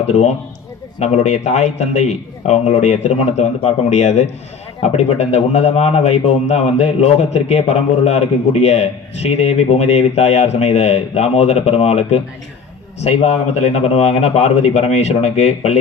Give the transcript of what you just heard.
பார்த்துருவோம். நம்மளுடைய தாய் தந்தை அவங்களுடைய திருமணத்தை வந்து பார்க்க முடியாது. அப்படிப்பட்ட இந்த உன்னதமான வைபவம் தான் வந்து லோகத்திற்கே பரம்பொருளாக இருக்கக்கூடிய ஸ்ரீதேவி பூமிதேவி தாயார் சமேத தாமோதர பெருமாளுக்கு சைவாகமத்தில் என்ன பண்ணுவாங்கன்னா பார்வதி பரமேஸ்வரனுக்கு, பள்ளி.